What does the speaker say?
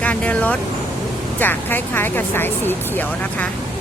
การเดินรถ จะคล้ายๆกับสายสีเขียวนะคะ